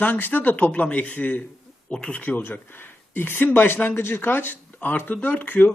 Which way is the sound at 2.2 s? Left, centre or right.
Left.